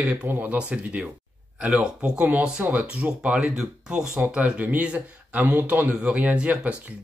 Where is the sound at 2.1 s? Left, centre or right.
Right.